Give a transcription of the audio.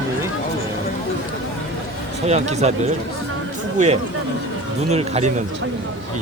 서양 기사들 투구에 눈을 가리는.